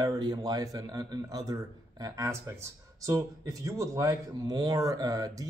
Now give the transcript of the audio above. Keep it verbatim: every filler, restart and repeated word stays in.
In life and, and other uh, aspects. So if you would like more uh,